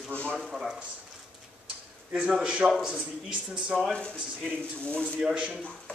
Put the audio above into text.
Remote products. Here's another shot. This is the eastern side. This is heading towards the ocean.